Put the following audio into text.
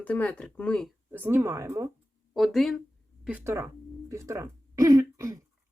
Сантиметрик ми знімаємо. Один, півтора. Півтора.